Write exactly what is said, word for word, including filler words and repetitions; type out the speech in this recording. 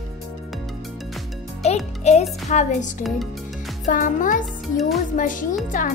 It is harvested. Farmers use machines.